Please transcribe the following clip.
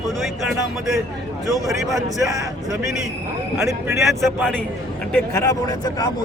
औद्योगिकरणामध्ये जो गरिबांच्या जमिनी आणि पिण्याचं पाणी आणि ते खराब होण्याचं काम होतं.